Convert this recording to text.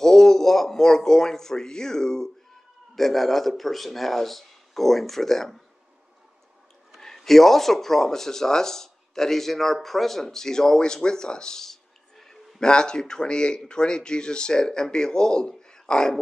Whole lot more going for you than that other person has going for them. He also promises us that he's in our presence. He's always with us. Matthew 28:20, Jesus said, "And behold, I am